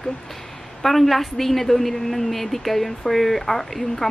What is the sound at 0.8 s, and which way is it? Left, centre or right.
A woman's voice, centre.